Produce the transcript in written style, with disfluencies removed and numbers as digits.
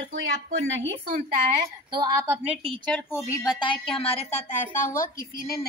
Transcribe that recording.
कोई आपको नहीं सुनता है तो आप अपने टीचर को भी बताएं कि हमारे साथ ऐसा हुआ, किसी ने।